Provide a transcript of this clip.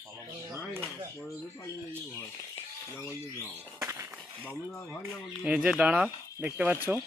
এই যে ডাঁড়া দেখতে পাচ্ছ।